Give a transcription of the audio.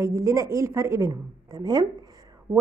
لنا إيه الفرق بينهم، تمام.